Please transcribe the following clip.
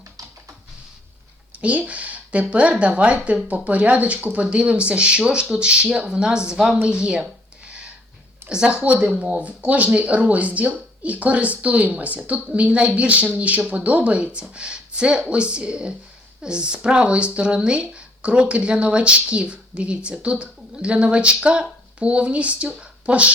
І тепер давайте по порядочку подивимося, що ж тут ще в нас з вами є. Заходимо в кожний розділ і користуємося. Тут мені найбільше що подобається, це ось з правої сторони кроки для новачків. Дивіться, тут для новачка повністю.